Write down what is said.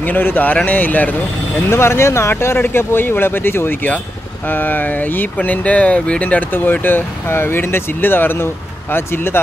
ഇങ്ങനൊരു ധാരണയേ ഇല്ലായിരുന്നു എന്ന് പറഞ്ഞ് നാട്ടുകാരടുക്കെ പോയി ഇവളെ പറ്റി ചോദിക്കുക. ഈ പെണ്ണിന്റെ വീടിന്റെ അടുത്ത് പോയിട്ട് വീടിന്റെ ചില്ല് തകർന്നു, ആ ചില്ല്.